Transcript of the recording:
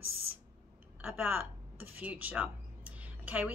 About the future. Okay, we